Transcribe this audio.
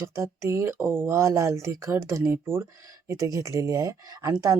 शकता तीळ, ओवा, लाल तिखट, धनेपूड इथे घेतलेली आहे आणि.